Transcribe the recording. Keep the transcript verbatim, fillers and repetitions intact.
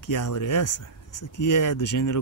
Que árvore é essa? Essa aqui é do gênero.